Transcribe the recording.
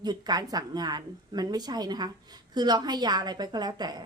หยุดการสั่งงานมันไม่ใช่นะคะ คือเราให้ยาอะไรไปก็แล้วแต่